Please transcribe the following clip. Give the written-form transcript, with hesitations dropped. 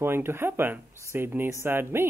Going to happen? Sydney said me.